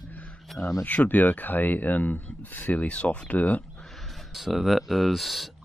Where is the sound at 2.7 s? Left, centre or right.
Left.